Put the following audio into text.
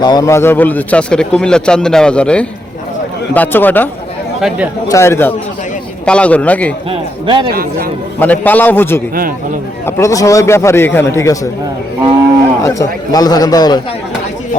52,000 বলে দিচ্ছে আজকের কুমিল্লা চান্দিনা বাজারে। দাঁতছ কয়টা? চার দাঁত। পালা গরু নাকি? মানে পালা উপযোগী। আপনারা তো সবাই ব্যাপারী এখানে, ঠিক আছে। আচ্ছা, ভালো থাকেন তাহলে।